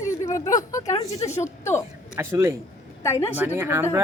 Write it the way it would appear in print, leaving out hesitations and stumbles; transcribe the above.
রীতিমতো, কারণ যেটা সত্য। আসলেই। তাই না? সেটা তো বলতে মানে আমরা।